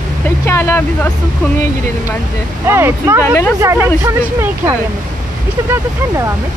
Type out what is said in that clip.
Pekala, biz asıl konuya girelim bence. Evet, Mahmut Tuncer'le nasıl Tuncer'le tanıştık? tanışma hikayemiz. İşte biraz da sen devam et.